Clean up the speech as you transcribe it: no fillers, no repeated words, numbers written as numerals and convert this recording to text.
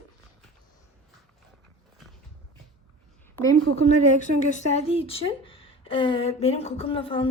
Benim kokumla reaksiyon gösterdiği için benim kokumla falan.